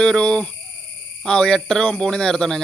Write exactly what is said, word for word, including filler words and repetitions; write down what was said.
ഒരു ആ എട്ടര ഒമ്പത് മണി നേരത്താണ്.